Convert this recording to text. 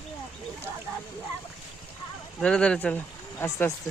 ধরে ধরে চলো, আস্তে আস্তে।